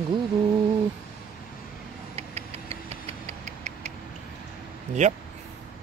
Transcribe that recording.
Gugu. Yep.